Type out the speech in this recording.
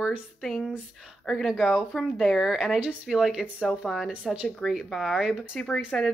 Things are gonna go from there, and I just feel like it's so fun. It's such a great vibe. Super excited.